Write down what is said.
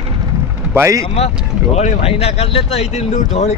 भाई। थोड़ी महीना कर लेता इतनी दूर थोड़ी।